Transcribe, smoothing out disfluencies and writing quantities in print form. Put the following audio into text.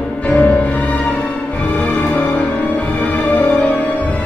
(no speech)